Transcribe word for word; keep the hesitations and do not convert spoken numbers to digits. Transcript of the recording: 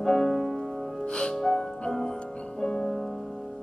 (no speech)